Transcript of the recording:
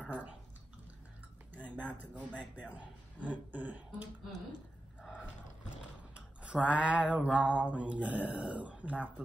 Her. I ain't about to go back there. Mm-mm. Fried or raw, no, not for.